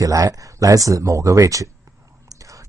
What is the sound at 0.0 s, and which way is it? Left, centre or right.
Speech, right.